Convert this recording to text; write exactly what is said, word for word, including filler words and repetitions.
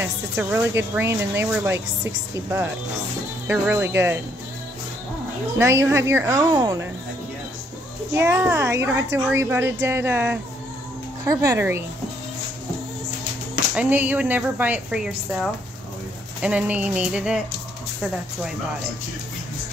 It's a really good brand, and they were like sixty bucks. They're really good. Now you have your own. Heck yeah. Yeah, you don't have to worry about a dead uh, car battery. I knew you would never buy it for yourself. Oh, yeah. And I knew you needed it, so that's why I bought it.